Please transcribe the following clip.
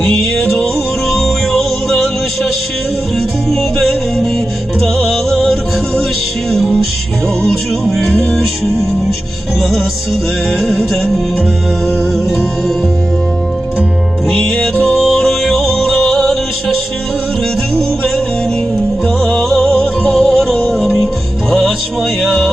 Niye doğru yoldan şaşırdın beni? Dağlar kışımış, yolcum üşümüş, nasıl edem ben? Niye doğru yoldan şaşırdın beni? Dağlar harami açmaya.